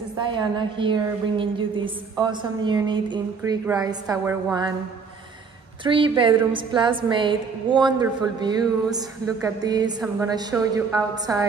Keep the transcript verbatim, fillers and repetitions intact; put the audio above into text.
This is Diana here, bringing you this awesome unit in Creekrise Tower one. Three bedrooms plus maid, wonderful views. Look at this, I'm gonna show you outside.